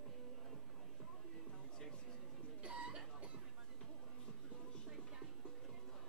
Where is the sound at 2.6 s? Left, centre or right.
Right.